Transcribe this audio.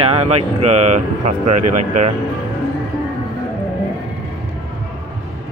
Yeah, I like the Prosperity Link there.